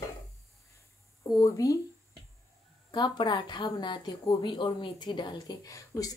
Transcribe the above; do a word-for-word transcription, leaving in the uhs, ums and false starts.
गोभी का पराठा बनाते हैं, गोभी और मेथी डाल के। उस।